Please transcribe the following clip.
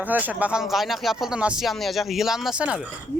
Arkadaşlar bakalım kaynak yapıldı, nasıl yanlayacak? Yılanlasana abi.